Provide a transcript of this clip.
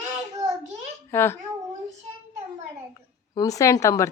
ಹೋಗಿ ನಾವು ಹುಣ್ಸೆ ಹಣ್ಣು ತಂಬರೋದು. ಹುಣ್ಸೆ ಹಣ್ಣು ತಂಬರ್ತೀಯ?